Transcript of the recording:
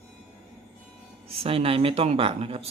ไส้ในไม่ต้องบากนะครับ